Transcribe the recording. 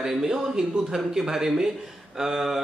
में और हिंदू धर्म के बारे में।